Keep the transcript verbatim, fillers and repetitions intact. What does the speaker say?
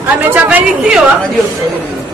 Amechanganyikiwa.